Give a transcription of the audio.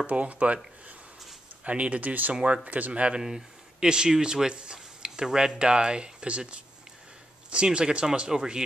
Purple, but I need to do some work because I'm having issues with the red dye because it seems like it's almost overheated.